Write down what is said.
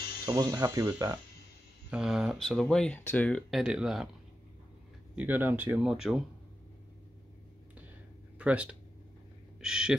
So I wasn't happy with that. So the way to edit that, you go down to your module, press Shift.